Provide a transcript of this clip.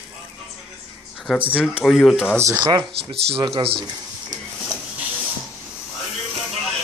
რქაწითელი Toyota აზე ხარ? სპეციზაკაზია.